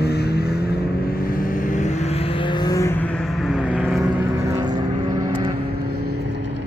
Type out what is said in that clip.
(no speech)